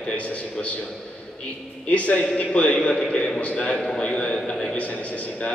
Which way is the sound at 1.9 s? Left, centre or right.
Left.